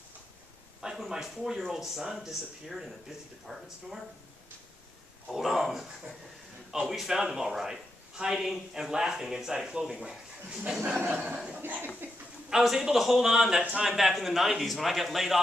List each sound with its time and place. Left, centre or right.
0.7 s a man's voice: centre
5.3 s a man's voice: centre
11.6 s speech: right
12.4 s a man's voice: centre